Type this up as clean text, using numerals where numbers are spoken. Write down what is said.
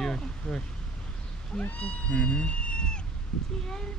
Όχι, όχι.